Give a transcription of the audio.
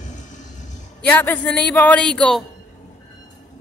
Yep, it's an bald eagle.